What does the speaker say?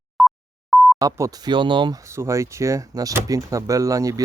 A pod Fioną, słuchajcie, nasza piękna Bella niebieska.